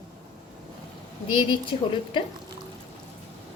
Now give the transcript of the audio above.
দিয়ে দিচ্ছি হলুদটা।